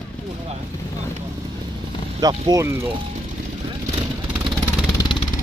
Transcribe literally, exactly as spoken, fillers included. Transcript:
Da pollo.